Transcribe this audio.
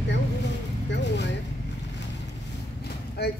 Kéo xuống, kéo ngoài ấy.